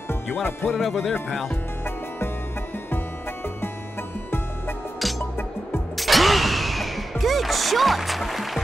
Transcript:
You want to put it over there, pal. Good shot!